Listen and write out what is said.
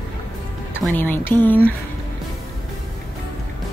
2019.